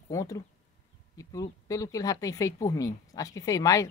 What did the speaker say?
Encontro e pelo que ele já tem feito por mim. Acho que fez mais.